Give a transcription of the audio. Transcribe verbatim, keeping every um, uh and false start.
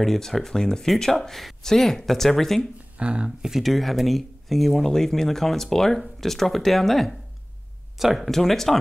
Hopefully in the future. So yeah, that's everything. Um, if you do have anything you want to leave me in the comments below, just drop it down there. So until next time.